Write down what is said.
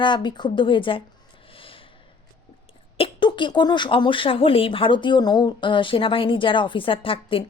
বিক্ষুব্ধ হয়ে যায়। একটু কি কোনো সমস্যা হলেই ভারতীয় সেনাবাহিনীর যারা অফিসার থাকতেন।